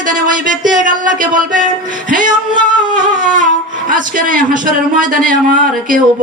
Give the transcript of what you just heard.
ওই ব্যক্তি এক আল্লাহকে বলবে, হে আল্লাহ, আজকের এই হাসরের ময়দানে আমার কেউ।